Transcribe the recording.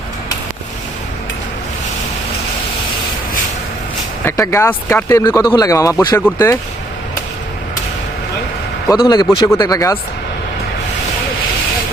একটা গাছ কাটতে এমনি কতক্ষণ লাগে মামা পরিষ্কার করতে? কতক্ষণ লাগে পরিষ্কার করতে একটা গাছ?